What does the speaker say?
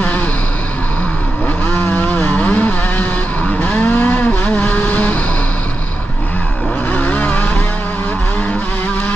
(no speech)